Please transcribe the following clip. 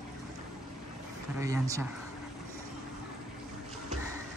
Pero yan siya.